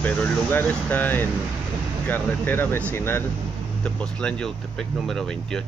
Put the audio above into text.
Pero el lugar está en carretera vecinal Tepoztlán-Yautepec número 28.